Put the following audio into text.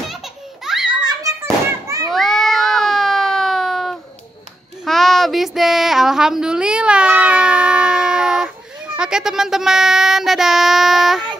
Wow. Habis deh, alhamdulillah. Oke teman-teman, dadah.